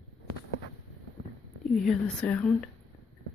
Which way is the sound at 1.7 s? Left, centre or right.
Centre.